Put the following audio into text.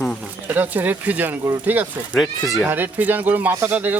এটা হচ্ছে red Friesian গরু, ঠিক আছে? Red Friesian. হ্যাঁ, রেড ফ্রিজিয়ান গরু। মাথাটা দেখে।